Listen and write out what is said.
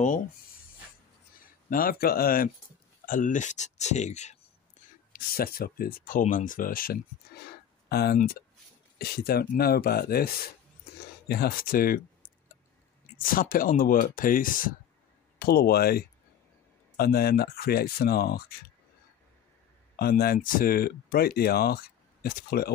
All. Now I've got a LiftTig setup, it's poor man's version, and if you don't know about this, you have to tap it on the workpiece, pull away, and then that creates an arc. And then to break the arc, you have to pull it